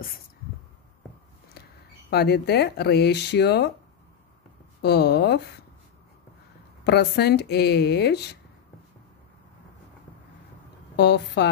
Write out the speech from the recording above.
ആദ്യത്തെ ratio of present age of.